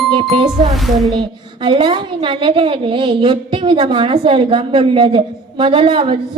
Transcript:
இங்கே பேச வந்துள்ளேன். அல்லாஹ்வின் நல்லடியார்களே, 8 விதமான சொர்க்கம் உள்ளது. முதலாவது.